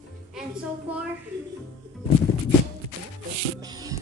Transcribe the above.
And so far.